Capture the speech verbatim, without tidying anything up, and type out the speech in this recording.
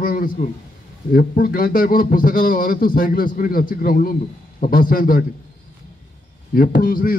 Primary school ఎప్పుడు గంట అయిపోయిన పుస్తకాల వారితో సైకిల్ వేసుకుని వచ్చి గ్రౌండ్లో ఉంది ఆ బస్ స్టాండ్ దాటి. ఎప్పుడు చూసినా.